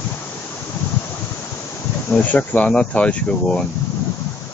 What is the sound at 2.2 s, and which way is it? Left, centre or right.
Speech, centre.